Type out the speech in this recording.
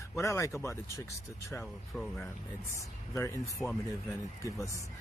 What I like about the Trikster Travel program, it's very informative and it gives us